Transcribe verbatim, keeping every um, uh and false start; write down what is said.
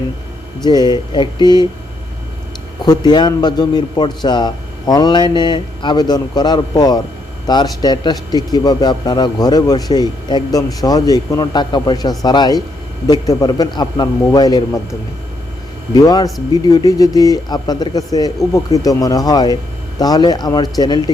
যে একটি খতিয়ান বা জমির পর্চা অনলাইনে আবেদন করার পর তার স্ট্যাটাসটি কিভাবে আপনারা ঘরে বসেই একদম সহজেই কোনো টাকা পয়সা ছাড়াই দেখতে পারবেন আপনার মোবাইলের মাধ্যমে। ভিউয়ার্স, ভিডিওটি যদি আপনাদের কাছে উপকৃত মনে হয়, তাহলে আমার চ্যানেলটি।